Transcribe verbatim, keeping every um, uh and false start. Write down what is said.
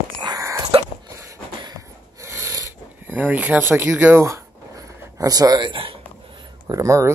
You know, you cats like you go outside. For tomorrow.